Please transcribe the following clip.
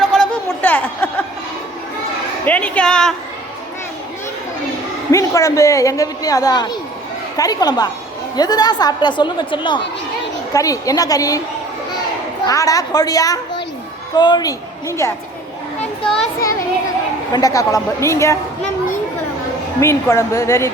குழம்பு, முட்டை. வேணிக்கா? மீன் குழம்பு. எங்கள் வீட்லேயும் அதான். கறி குழம்பா? எதுதான் சாப்பிட்ட சொல்லுங்க சொல்லும். கறி என்ன கறி? ஆடா கோழியா? கோழி. நீங்கள்? வெண்டைக்காய் குழம்பு. நீங்கள்? மீன் குழம்பு. வெரி.